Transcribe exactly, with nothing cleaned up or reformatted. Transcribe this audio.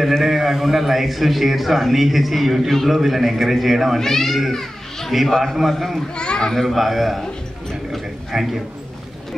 వెళ్ళడమే కాకుండా likes, shares అన్నీ చేసి యూట్యూబ్లో వీళ్ళని ఎంకరేజ్ చేయడం అంటే మీది మీ పాట మాత్రం అందరూ బాగా. Okay, thank you.